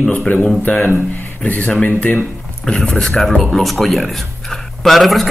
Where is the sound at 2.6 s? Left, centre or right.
Centre.